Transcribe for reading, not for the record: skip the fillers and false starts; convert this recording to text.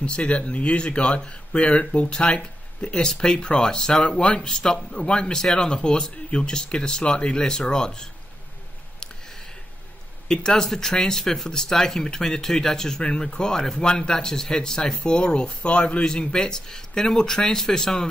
Can see that in the user guide, where it will take the SP price. So it won't stop, it won't miss out on the horse, you'll just get a slightly lesser odds. It does the transfer for the staking between the two Dutches when required. If one Dutch has had, say, 4 or 5 losing bets, then it will transfer some of